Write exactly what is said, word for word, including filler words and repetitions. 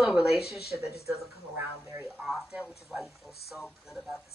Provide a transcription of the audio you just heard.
A relationship that just doesn't come around very often, which is why you feel so good about the